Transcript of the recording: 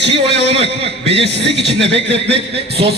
Oyalamak, belirsizlik içinde bekletmek, sosyal